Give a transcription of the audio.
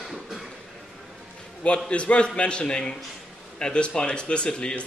What is worth mentioning at this point explicitly is